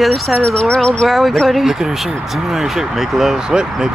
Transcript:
The other side of the world. Where are we, Cody? Look at her shirt. Zoom in on her shirt. Make love. What? Make